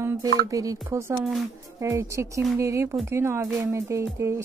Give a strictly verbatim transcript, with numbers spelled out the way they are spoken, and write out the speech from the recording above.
Ve Beril Pozam'ın çekimleri bugün A V M'deydi.